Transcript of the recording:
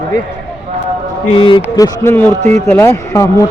ಈ ಕೃಷ್ಣನ ಮೂರ್ತಿ ಐತಲ್ಲ, ಆ ಮೂರ್ತಿ.